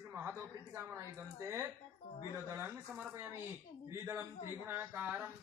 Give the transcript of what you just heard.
महादेव प्रीतिकामना इदन्ते बिलदलं समर्पयामि। त्रिदलं त्रिगुणाकारं।